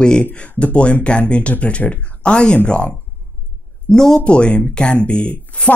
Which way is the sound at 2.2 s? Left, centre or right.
Centre.